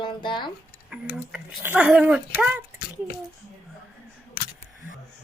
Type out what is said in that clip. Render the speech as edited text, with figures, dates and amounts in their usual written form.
Wygląda. Ale ma katki.